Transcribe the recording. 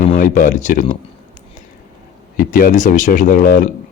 പാലിച്ചിരുന്നു. ഇത്യാദി സവിശേഷതകളാൽ.